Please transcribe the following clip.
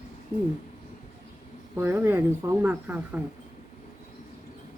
พ่อกับแม่นี่ของมักคักค่ะ